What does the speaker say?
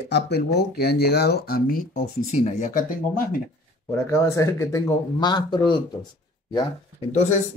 Apple Wow que han llegado a mi oficina. Y acá tengo más, mira. Por acá vas a ver que tengo más productos, ¿ya? Entonces,